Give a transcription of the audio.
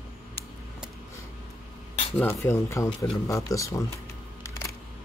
I'm not feeling confident about this one.